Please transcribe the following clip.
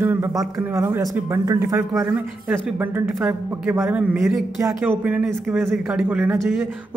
मैं बात करने वाला हूँ SP 125 के बारे में। SP 125 के बारे में मेरे क्या क्या ओपिनियन है, इसकी वजह से गाड़ी को लेना चाहिए।